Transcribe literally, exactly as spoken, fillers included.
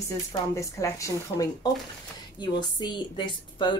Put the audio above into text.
From this collection coming up. You will see this photo.